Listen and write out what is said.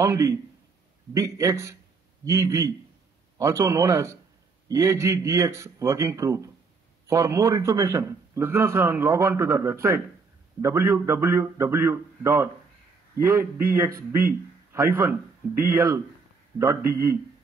Formed the DXEV, also known as AGDX Working Group. For more information, listeners can log on to their website www.adxb-dl.de.